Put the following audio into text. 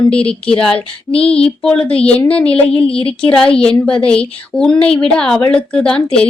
கொண்டிருக்கிறாள். நீ இப்பொழுது என்ன நிலையில் இருக்கிறாய் என்பதை உன்னை விட அவளுக்கு தான் தெரியும்.